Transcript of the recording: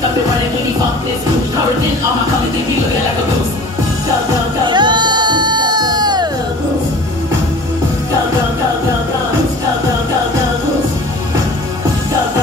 Up and running, we fuck this goose. Covered in all my colors, they be looking like a goose. Go, go, go, go, go, go, go, go, go, go, go, go, go, go, go.